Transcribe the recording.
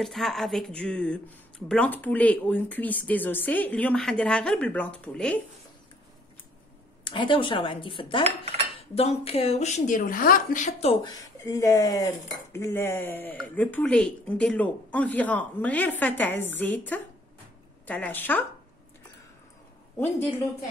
درتها avec du blanc de poulet ou une cuisse désossée. اليوم حنديرها غير بال blanc de poulet. هذا واش راهو عندي في الدار. Donc واش نديرو لها؟ نحطو le poulet، ندير له environ مغرفه تاع الزيت تاع العشاء، وندير له.